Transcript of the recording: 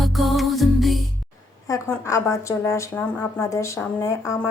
Golden bee. এখন আবার চলে আসলাম আপনাদের সামনে আমার।